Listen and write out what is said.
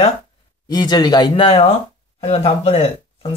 잊을 리가 있나요? 하지만 다음번에.